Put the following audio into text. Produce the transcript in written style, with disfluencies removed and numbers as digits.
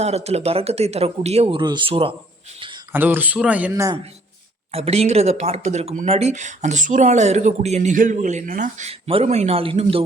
பரக்கத்தை தரக்கூடிய ஒரு சூறா. அந்த ஒரு சூறா என்ன அப்படிங்கிறத பார்ப்பதற்கு முன்னாடி அந்த சூறாவில் இருக்கக்கூடிய நிகழ்வுகள் என்னென்னா, மறுமை நாள் இன்னும் இந்த.